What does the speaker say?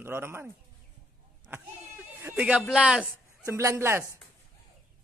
Roro maning. 13 19.